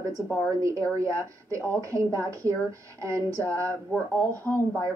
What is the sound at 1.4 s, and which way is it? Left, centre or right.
A woman's voice, right.